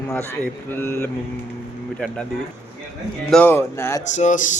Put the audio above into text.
March, April 2-ാം തീയതി. എന്തോ nachos.